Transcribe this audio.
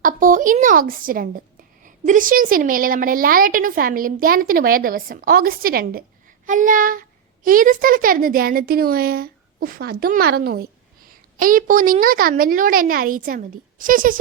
അപ്പോൾ ഇന്ന് ഓഗസ്റ്റ് 2 ദൃശ്യം സിനിമയിലെ നമ്മുടെ ലാലേട്ടനും ഫാമിലിയും ധ്യാനത്തിന് പോയ ദിവസം ഓഗസ്റ്റ് 2. അല്ല, ഏത് സ്ഥലത്തായിരുന്നു ധ്യാനത്തിന് പോയ? ഉഫ്, അതും മറന്നുപോയി. ഇനിയിപ്പോൾ നിങ്ങൾ കമൻറ്റിലൂടെ എന്നെ അറിയിച്ചാൽ മതി. ശരി.